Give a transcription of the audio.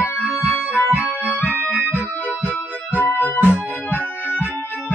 (no speech)